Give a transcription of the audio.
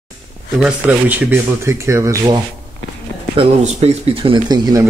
The rest of that we should be able to take care of as well. That little space between the thing he never.